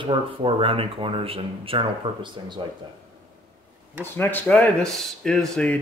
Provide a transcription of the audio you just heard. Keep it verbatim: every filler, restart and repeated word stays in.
Work for rounding corners and general purpose things like that. This next guy, this is a